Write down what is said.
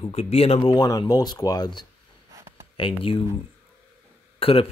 Who could be a number one on most squads, and you could have